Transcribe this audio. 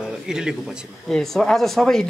इडलीको पक्षमा। ए, आज सबै।